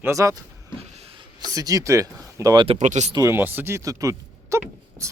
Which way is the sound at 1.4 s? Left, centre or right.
Right.